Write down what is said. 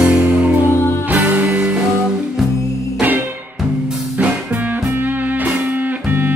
You want from me.